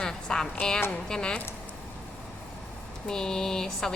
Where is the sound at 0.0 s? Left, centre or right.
Centre.